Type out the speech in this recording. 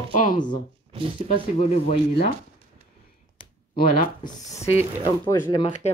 11. Je ne sais pas si vous le voyez là. Voilà, c'est un peu, je l'ai marqué.